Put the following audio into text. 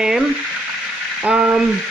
am.